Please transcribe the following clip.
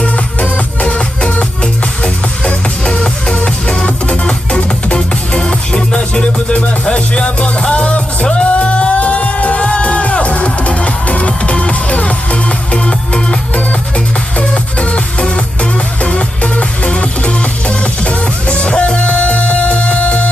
신나시는 분들만 다시 한번 함성!